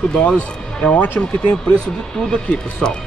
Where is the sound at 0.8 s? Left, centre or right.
Left.